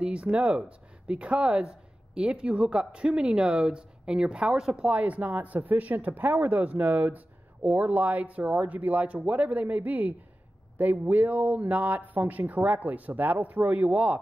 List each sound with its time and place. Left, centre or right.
0.0 s speech: centre
4.9 s speech: right